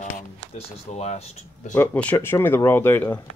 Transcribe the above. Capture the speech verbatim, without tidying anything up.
Um, this is the last. This well, well, sh show me the raw data.